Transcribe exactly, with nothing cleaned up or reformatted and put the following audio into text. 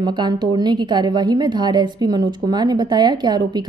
मकान तोड़ने की कार्यवाही में धार एसपी मनोज कुमार ने बताया कि आरोपी।